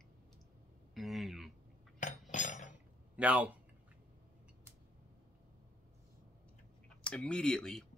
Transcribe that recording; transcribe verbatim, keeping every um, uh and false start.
Mmm. Now, immediately,